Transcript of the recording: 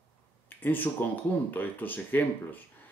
En su conjunto, estos ejemplos